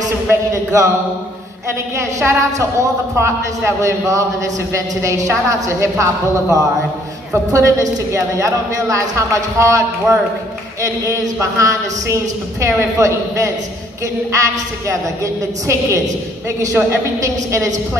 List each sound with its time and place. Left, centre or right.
0.3 s a sound: right
2.0 s a man's voice: right
7.5 s a man's voice: right